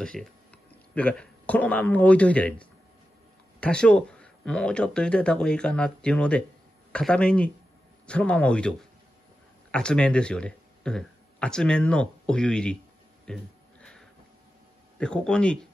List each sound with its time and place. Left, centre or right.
0.0 s speech: centre
13.2 s a sound: centre
15.0 s speech: centre